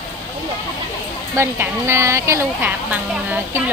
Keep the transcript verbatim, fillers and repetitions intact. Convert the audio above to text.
Bên cạnh cái lu khạp bằng kim.